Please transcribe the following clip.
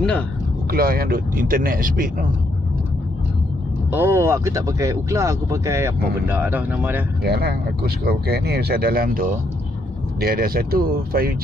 Benda? Ookla yang duk internet speed tu. Oh, aku tak pakai Ookla, aku pakai apa benda dah nama dia. Yalah, aku suka pakai ni pasal dalam tu dia ada satu 5G.